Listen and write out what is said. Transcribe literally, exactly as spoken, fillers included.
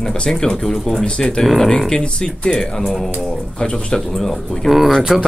なんか選挙の協力を見据えたような連携について、あの会長としてはどのようなご意見うん、ちょっと。